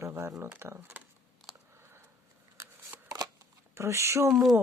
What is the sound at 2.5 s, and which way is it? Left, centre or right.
Shuffling cards, right.